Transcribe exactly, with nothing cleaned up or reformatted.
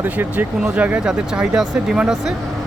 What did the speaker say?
দেশের যে কোনো জায়গায় যাদের চাহিদা আছে, ডিমান্ড আছে।